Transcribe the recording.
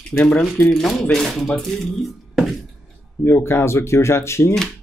Lembrando que ele não vem com bateria. No meu caso aqui eu já tinha.